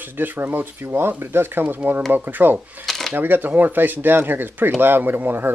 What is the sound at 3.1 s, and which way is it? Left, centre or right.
Speech, right.